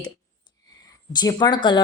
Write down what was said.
જે પણ કલર.